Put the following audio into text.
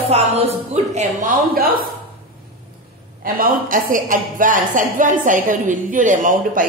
Farmers good amount as a advance. Advance ആയിട്ട് ഒരു വലിയൊരു എമൗണ്ട്.